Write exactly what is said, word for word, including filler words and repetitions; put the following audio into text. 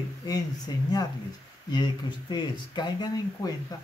Enseñarles y de que ustedes caigan en cuenta.